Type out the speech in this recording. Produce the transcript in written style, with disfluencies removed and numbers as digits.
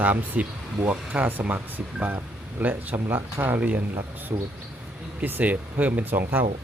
30 บวกค่าสมัคร 10 บาท และชำระค่าเรียนหลักสูตรพิเศษเพิ่มเป็น 2 เท่า